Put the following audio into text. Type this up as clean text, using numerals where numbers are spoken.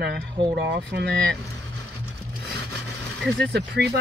Hold off on that because it's a